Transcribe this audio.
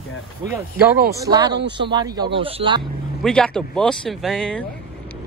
Y'all gonna slide on somebody? Y'all gonna slide? We got the bus and van.